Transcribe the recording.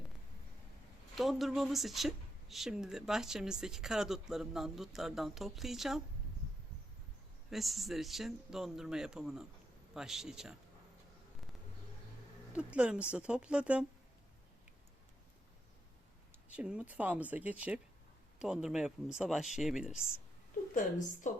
Dondurmamız için şimdi de bahçemizdeki kara dutlarımdan, dutlardan toplayacağım. Ve sizler için dondurma yapımına başlayacağım. Dutlarımızı topladım. Şimdi mutfağımıza geçip dondurma yapımımıza başlayabiliriz. Dutlarımızı topladım.